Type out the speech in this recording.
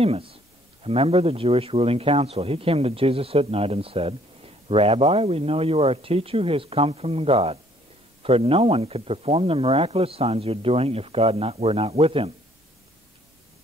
A member of the Jewish ruling council. He came to Jesus at night and said, "Rabbi, we know you are a teacher who has come from God, for no one could perform the miraculous signs you're doing if God were not with him."